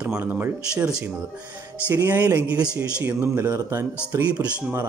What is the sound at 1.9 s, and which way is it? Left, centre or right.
Speech, right.